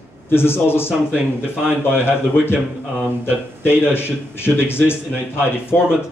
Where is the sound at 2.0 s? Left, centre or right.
Left.